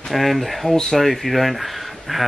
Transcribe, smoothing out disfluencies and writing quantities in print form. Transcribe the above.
And also, if you don't